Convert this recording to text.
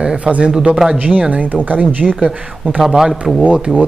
Fazendo dobradinha, né? Então o cara indica um trabalho para o outro e o outro.